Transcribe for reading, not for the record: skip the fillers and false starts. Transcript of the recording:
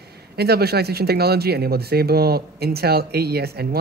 Intel virtualization technology, enable, disable. Intel AES-NI,